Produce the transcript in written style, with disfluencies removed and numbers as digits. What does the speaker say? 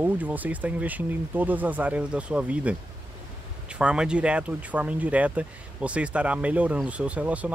Você está investindo em todas as áreas da sua vida. De forma direta ou de forma indireta, você estará melhorando seus relacionamentos.